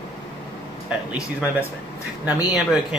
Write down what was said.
At least he's my best friend. Now, me and Amber can.